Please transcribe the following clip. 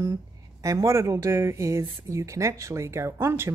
And what it'll do is you can actually go onto